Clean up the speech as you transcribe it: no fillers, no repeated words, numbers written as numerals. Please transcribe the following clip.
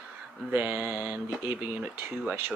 Then the Ava Unit 2 I showed.